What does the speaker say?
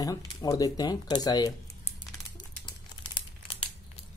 हैं और देखते हैं कैसा है ये।